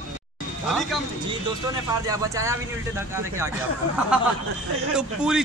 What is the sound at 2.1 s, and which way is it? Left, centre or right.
Speech, centre.